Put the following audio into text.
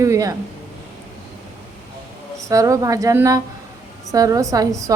घेऊया. सर्व भाज्यांना सर्व.